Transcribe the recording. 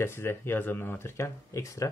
Size yazılımını anlatırken ekstra.